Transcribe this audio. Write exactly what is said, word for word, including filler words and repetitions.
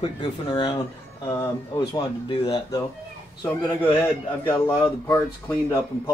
Quit goofing around. Um, I always wanted to do that though. So I'm gonna go ahead. I've got a lot of the parts cleaned up and polished.